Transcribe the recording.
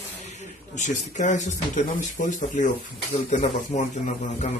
Ουσιαστικά είσαστε με το 1,5 πόδι στα play-off. Θέλετε ένα βαθμό αν να κάνω.